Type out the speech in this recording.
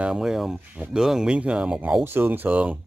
Mới một đứa miếng một mẩu xương sườn.